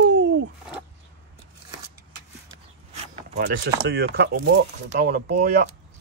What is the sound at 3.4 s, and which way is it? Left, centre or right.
Speech, right.